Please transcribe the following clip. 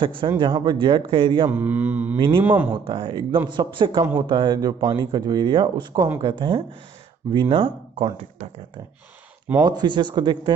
Section जहाँ पर jet का एरिया मिनिमम होता है, एकदम सबसे कम होता है जो पानी का जो एरिया, उसको हम कहते हैं वीना कॉन्ट्रिक्टा कहते हैं। माउथ फिशेस को देखते हैं।